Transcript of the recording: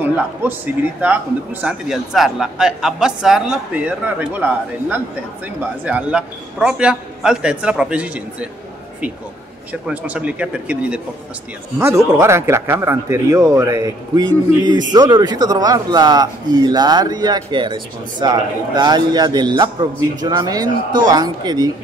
Con la possibilità, con due pulsanti, di alzarla e abbassarla per regolare l'altezza in base alla propria altezza e alle proprie esigenze. Fico. Cerco un responsabile Ikea per chiedergli del portatastiera. Ma devo provare anche la camera anteriore, quindi sono riuscito a trovarla, Ilaria, che è responsabile Italia dell'approvvigionamento anche di